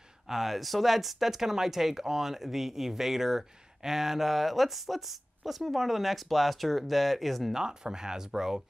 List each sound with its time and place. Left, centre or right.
0.3 s speech: centre
7.5 s speech: right